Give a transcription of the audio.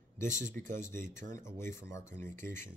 This is because they turn away from our communications.